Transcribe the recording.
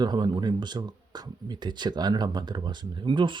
한번 운행 분석 및 대책안을 한번 만들어 봤습니다. 용접수.